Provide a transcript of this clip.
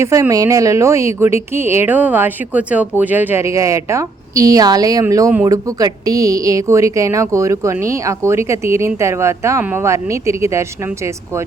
5 మే నెలలో ఈ గుడికి 7వ వార్షికోత్సవ పూజలు జరిగాయట. ఈ ఆలయంలో ముడుపు కట్టి ఏ కోరికైనా కోరుకొని ఆ కోరిక తీరిన తర్వాత అమ్మవారిని తిరిగి దర్శనం చేసుకోవచ్చు.